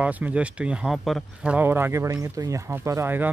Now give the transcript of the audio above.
पास में जस्ट यहाँ पर थोड़ा और आगे बढ़ेंगे तो यहाँ पर आएगा।